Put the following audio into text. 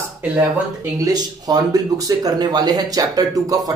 11th English hornbill book से करने वाले हैं चैप्टर 2 का।